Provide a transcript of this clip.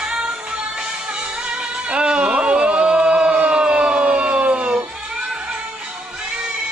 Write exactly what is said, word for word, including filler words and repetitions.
Oh.